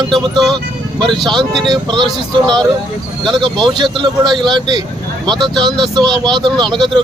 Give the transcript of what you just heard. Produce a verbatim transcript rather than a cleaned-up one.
కంఠముతో మరి శాంతిని ప్రదర్శిస్తున్నారు. కనుక భవిష్యత్తులో కూడా ఇలాంటి మత ఛాందసవాదులను అణగద్రొ.